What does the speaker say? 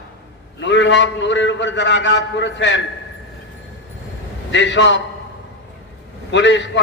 নুরুল হক নূরের উপর যারা আঘাত করেছেন, যেসব পুলিশ।